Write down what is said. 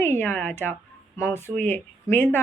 ရိမ်ရတာကြောင့် မောင်စိုးရဲ့မင်းသား။